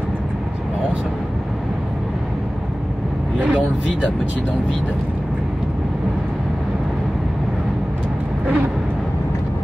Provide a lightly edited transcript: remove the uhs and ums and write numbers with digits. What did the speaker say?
C'est marrant ça. Il est dans le vide, à moitié dans le vide.